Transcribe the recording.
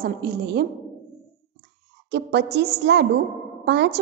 સમજી લઈએ કે 25 લાડુ 5.